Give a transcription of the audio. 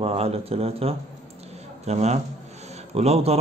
على 3، تمام. ولو ضربت.